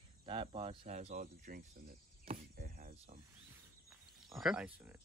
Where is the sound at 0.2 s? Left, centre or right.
Centre.